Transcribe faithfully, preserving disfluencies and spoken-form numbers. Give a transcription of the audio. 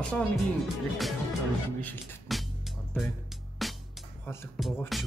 долоо хоногийн яг топ тавын хамгийн шилдэгт нь одоо энэ ухаалаг бугуйвч.